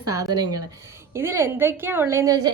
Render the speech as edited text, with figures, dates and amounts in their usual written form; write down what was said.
സാധനങ്ങൾ. ഇതിൽ എന്തൊക്കെയാ ഉള്ളതെന്ന് വെച്ചാൽ.